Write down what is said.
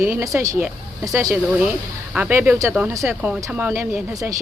ဒီနေ့28ရက်28ဆိုရင်ပဲပြုတ်ကြက်သွန်20ခွန်ချမောင်နဲ့မြေ28။